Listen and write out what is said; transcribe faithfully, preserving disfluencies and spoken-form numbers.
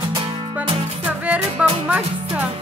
بنت سویرے بہو مگسا۔